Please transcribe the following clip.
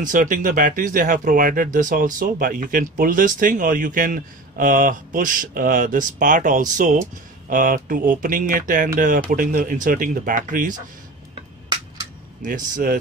Inserting the batteries, they have provided this also, but you can pull this thing or you can push this part also to opening it and inserting the batteries. Yes,